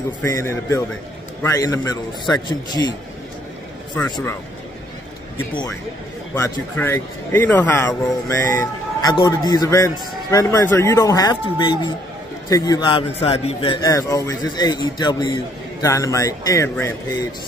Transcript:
Eagle fan in the building, right in the middle, section G, first row. Your boy, Watchu Craig. And you know how I roll, man. I go to these events, spend the money so you don't have to, baby. Take you live inside the event. As always, it's AEW, Dynamite, and Rampage.